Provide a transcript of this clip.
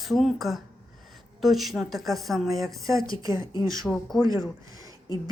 Сумка точно така сама, як ця, тільки іншого кольору. І